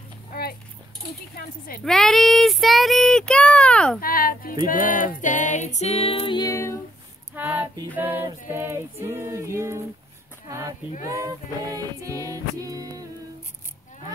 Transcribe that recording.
All right, Pinky count us in. Ready, steady, go! Happy birthday to you. Happy birthday to you. Happy birthday, dear you.